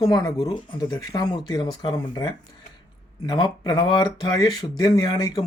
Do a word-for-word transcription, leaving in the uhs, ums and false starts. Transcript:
குரு அந்த தட்சிணாமூர்த்தியை நமஸ்காரம் பண்ணுறேன். நம பிரணவார்த்தாய சுத்தியன் யானைக்கு.